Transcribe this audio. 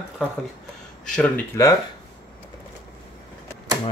Har xil shirinliklar.